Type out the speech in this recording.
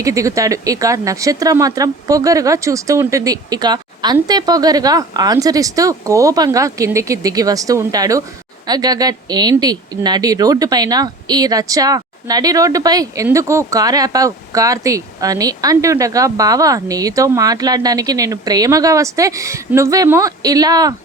దిగుతాడు. ఇక నక్షత్ర మాత్రం పొగరుగా చూస్తూ ఉంటుంది. ఇక అంతే పొగరుగా ఆన్సర్ ఇస్తూ కోపంగా కిందికి దిగి వస్తూ ఉంటాడు గగన్. ఏంటి నడి రోడ్డు పైన ఈ రచ్చ, నడి రోడ్డుపై ఎందుకు కారు ఆపావు కార్తీ అని అంటుండగా, బావా నీతో మాట్లాడడానికి నేను ప్రేమగా వస్తే నువ్వేమో ఇలా.